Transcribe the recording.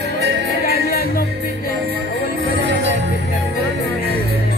Because me have no fitness. I only put them on my fitness.